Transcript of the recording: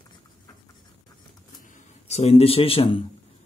So in this session,